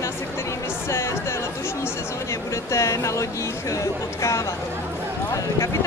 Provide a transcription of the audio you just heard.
Se kterými se v té letošní sezóně budete na lodích potkávat. Kapitán.